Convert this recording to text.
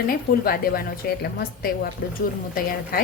અને ફૂલવા દેવાનો છે, એટલે મસ્ત એવું આપણું ચૂરમું તૈયાર થાય.